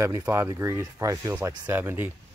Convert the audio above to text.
75 degrees, probably feels like 70.